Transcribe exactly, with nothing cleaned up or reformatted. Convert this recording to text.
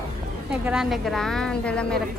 È grande grande la mercato.